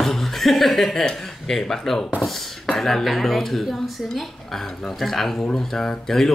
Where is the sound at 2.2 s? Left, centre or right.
Centre.